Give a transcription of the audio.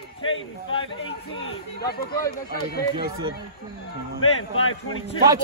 Caden, 518. Ben, 522.